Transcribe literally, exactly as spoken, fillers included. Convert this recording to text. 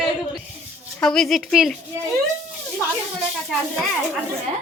How is it feel?